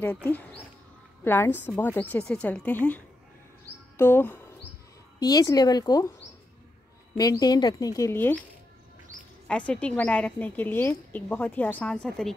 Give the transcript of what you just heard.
रहती, प्लांट्स बहुत अच्छे से चलते हैं। तो पीएच लेवल को मेंटेन रखने के लिए, एसिडिक बनाए रखने के लिए एक बहुत ही आसान सा तरीका।